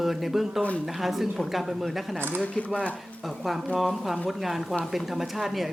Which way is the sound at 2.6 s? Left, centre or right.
Left.